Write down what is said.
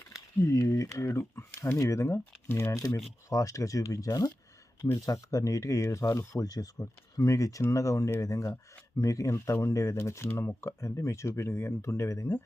7 అని ఈ విధంగా నేనంటే మీకు ఫాస్ట్గా చూపించాను. మీరు చక్కగా నీట్గా 7 సార్లు ఫోల్డ్ చేసుకోండి. మీకు చిన్నగా ఉండే విధంగా, మీకు ఎంత ఉండే విధంగా చిన్న ముక్క అంటే మీకు చూపించిన ఎంత ఉండే విధంగా.